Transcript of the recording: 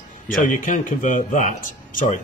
Yeah. So you can convert that, sorry,